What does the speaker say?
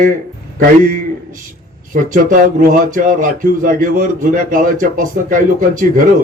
काही स्वच्छतागृहाच्या राखीव जागेवर जुन्या काळाच्या पासून काही लोकांची घरं.